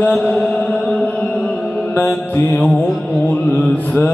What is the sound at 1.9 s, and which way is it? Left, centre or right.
Mantra, left.